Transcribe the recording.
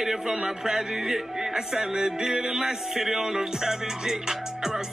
From my private jet. I signed a deal in my city on a private jet. I rock.